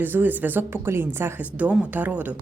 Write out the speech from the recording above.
Зв'язок поколінь, захист дому та роду.